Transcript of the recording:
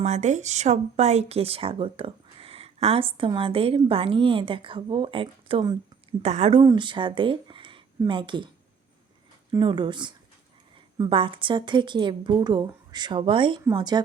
তোমাদের সবাইকে স্বাগত। আজ তোমাদের বানিয়ে দেখাবো একদম দারুণ স্বাদের ম্যাগি নুডলস। বাচ্চা থেকে বুড়ো সবাই মজা।